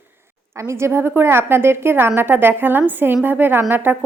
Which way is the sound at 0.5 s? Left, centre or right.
Right.